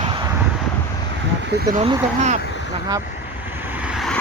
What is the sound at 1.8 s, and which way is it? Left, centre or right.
Speech, right.